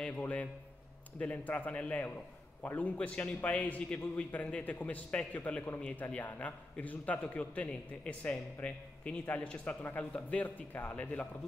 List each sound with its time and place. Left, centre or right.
0.2 s a man's voice: left